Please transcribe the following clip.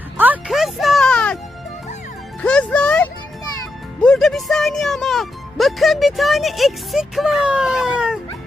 Ah kızlar. Kızlar. Burada bir saniye ama. Bakın bir tane eksik var.